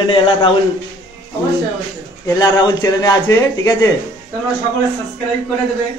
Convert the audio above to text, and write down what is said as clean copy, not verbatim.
এলা রাহুল, অবশ্যই অবশ্যই। এলা রাহুল চ্যানেলে আছে, ঠিক আছে? তোমরা সকলে সাবস্ক্রাইব করে দেবে।